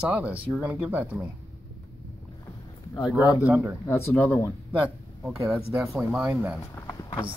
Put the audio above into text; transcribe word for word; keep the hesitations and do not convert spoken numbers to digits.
Saw this. You were going to give that to me. I grabbed Thunder. That's another one. That okay? That's definitely mine then, because